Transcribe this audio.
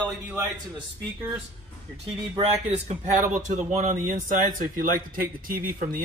LED lights and the speakers. Your TV bracket is compatible to the one on the inside, so if you'd like to take the TV from the